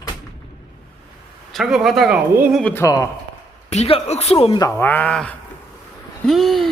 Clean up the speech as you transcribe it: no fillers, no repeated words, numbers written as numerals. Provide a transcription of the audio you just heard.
작업하다가 오후부터 비가 억수로 옵니다. 와.